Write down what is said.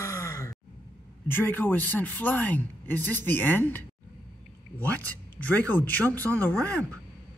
Draco is sent flying. Is this the end? What? Draco jumps on the ramp.